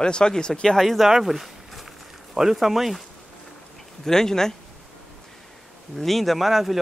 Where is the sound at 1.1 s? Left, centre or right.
Centre.